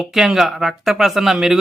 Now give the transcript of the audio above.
ముఖ్యంగా రక్త ప్రసరణ మెరుగు.